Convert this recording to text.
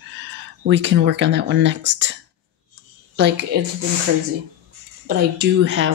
We can work on that one next. Like, it's been crazy. But I do have